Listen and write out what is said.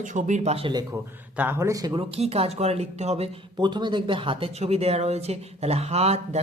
ছবির পাশে লেখো। তাহলে সেগুলো কি কাজ করে লিখতে হবে। প্রথমে দেখবে হাতের ছবি দেওয়া রয়েছে, তাহলে হাত।